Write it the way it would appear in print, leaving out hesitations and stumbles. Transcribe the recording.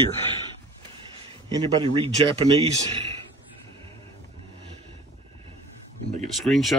Here. Anybody read Japanese? Let me get a screenshot.